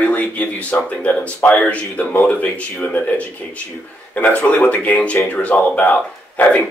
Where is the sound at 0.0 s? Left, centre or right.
Left.